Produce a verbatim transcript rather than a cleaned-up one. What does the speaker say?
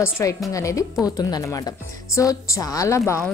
Straightening అనేది పోతుందన్నమాట. So చాలా బాగుంది.